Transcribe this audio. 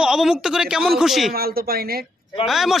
অবমুক্ত করে কেমন খুশি? মাল তো পাইনি। হ্যাঁ।